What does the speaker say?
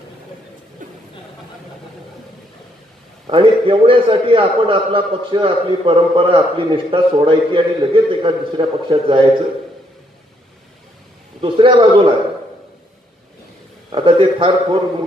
आणि तेवढ्यासाठी आपण आपला पक्ष, आपली परंपरा, आपली निष्ठा सोडायची आणि लगेच एका दुसऱ्या पक्षात जायचं. दुसऱ्या बाजूला आता ते फार थोर.